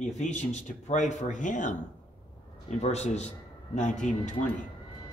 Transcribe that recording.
Ephesians to pray for him in verses 19 and 20.